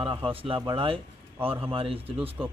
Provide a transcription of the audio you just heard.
हौसला बढ़ाए और हमारे इस जुलूस को।